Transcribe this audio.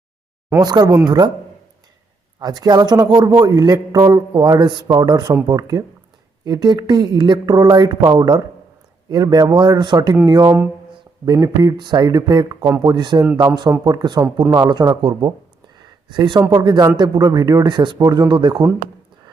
নমস্কার বন্ধুরা, আজকে আলোচনা করব electral ORS powder সম্পর্কে। এটি একটি ইলেকট্রোলাইট পাউডার। এর ব্যবহারের সঠিক নিয়ম, benefit, side effect, composition, দাম সম্পর্কে সম্পূর্ণ আলোচনা করব। সেই সম্পর্কে জানতে পুরো ভিডিওটি শেষ পর্যন্ত দেখুন।